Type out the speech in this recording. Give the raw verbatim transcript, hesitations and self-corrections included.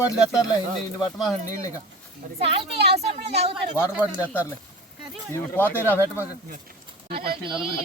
Bottle తెస్తారులే, ఇన్ని ఇన్ని పట్టమా నీళ్ళు ఇక. Water bottle తెస్తారులే. ఇవి పోతాయి రా, పెట్టమాక. ఫస్ట్ నలుగురికి.